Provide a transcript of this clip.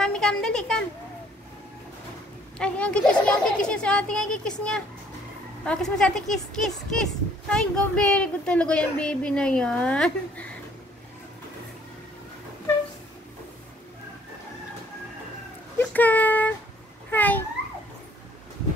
Mami, come, dali, come. Ay, ang kikiss niya si ate, ang kikiss niya. Oh, kiss mo si ate, kiss, kiss, kiss. Ay, go, very good talaga yung baby na yan. Yuka! Hi!